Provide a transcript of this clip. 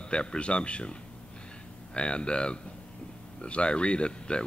That presumption. And as I read it, that